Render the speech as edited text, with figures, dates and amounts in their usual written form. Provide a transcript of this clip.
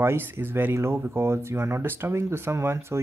Voice is very low because you are not disturbing to someone, so.